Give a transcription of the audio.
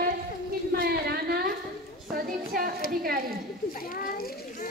Chinmaya Rana, Sadiksha Adhikari.